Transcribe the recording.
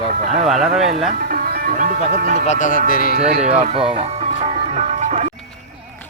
ஆனால் வளரவே இல்லை. ரெண்டு பக்கத்துல இருந்து பார்த்தா தான் தெரியும். சரி வா போவோம்.